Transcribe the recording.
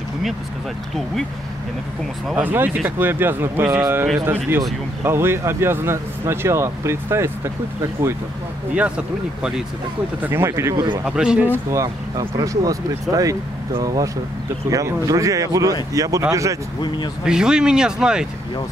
Документы, сказать, кто вы и на каком основании. А знаете, как вы обязаны это сделать? Съемку. А вы обязаны сначала представиться такой-то, такой-то. Я сотрудник полиции, такой-то, такой-то. Снимай Перегудова. Обращаюсь к вам. Прошу вас представить ваши документы. Друзья, я буду держать. Вы меня знаете. И вы меня знаете. Я вас